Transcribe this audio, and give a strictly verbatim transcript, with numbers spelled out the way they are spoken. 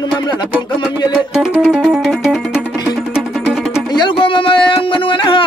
Mam la pon kamam yele. Yel go mama yang man wana.